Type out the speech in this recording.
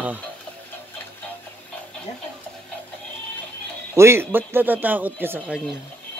Uy, ba't natatakot ka sa kanya?